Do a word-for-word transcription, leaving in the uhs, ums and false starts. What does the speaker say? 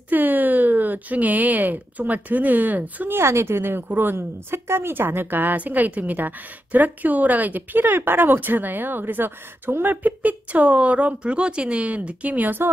베스트 중에 정말 드는, 순위 안에 드는 그런 색감이지 않을까 생각이 듭니다. 드라큘라가 이제 피를 빨아먹잖아요. 그래서 정말 핏빛처럼 붉어지는 느낌이어서.